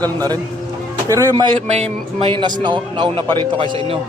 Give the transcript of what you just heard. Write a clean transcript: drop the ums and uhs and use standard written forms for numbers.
Na rin. Pero yung may nauna pa rito kaysa inyo.